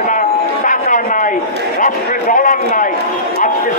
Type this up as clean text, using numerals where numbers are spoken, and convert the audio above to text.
না, টাকা নাই, রাষ্ট্রে ডলার নাই। আজকে।